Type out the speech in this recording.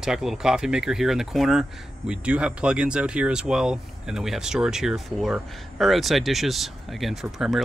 Talk a little coffee maker here in the corner. We do have plug-ins out here as well. And then we have storage here for our outside dishes, again, for primarily.